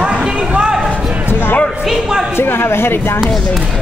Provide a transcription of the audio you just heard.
Work. She gonna have a headache down here later.